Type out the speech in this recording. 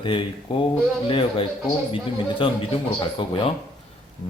되어 있고 rare가 있고 medium인데 저는 medium으로 갈 거고요.